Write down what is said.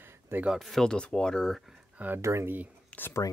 They got filled with water during the spring.